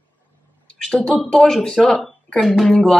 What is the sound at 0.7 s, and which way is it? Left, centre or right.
Speech, left.